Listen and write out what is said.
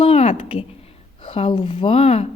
Оладки, халва.